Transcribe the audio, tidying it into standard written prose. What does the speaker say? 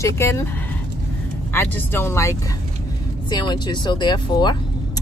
Chicken. I just don't like sandwiches, so therefore.